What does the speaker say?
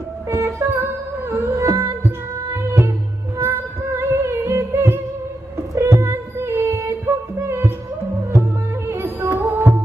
แต่ต้องงามใจ งามให้จริง เรือนสีทุกสิ่ง ไม่สู